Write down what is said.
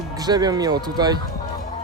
Grzebią mi o tutaj.